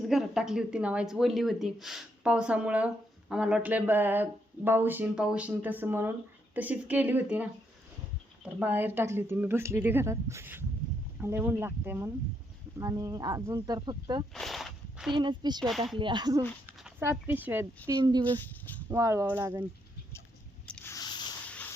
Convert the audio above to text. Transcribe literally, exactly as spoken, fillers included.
घरात टाकली होती ना, वाईच ओली होती पावसामुळं. आम्हाला वाटलं ब बाऊशीन पाऊशीन तसं म्हणून तशीच केली होती ना, तर बाहेर टाकली होती. मी बसलेली घरात, लय ऊन लागते म्हणून. आणि अजून तर फक्त तीनच पिशव्या टाकली, अजून सात पिशव्या आहेत. तीन दिवस वाळवावं लागेल.